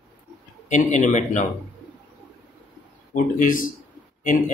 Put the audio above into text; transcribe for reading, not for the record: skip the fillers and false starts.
Inanimate noun. Wood is inanimate.